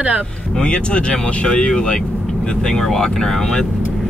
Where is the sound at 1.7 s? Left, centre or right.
Centre.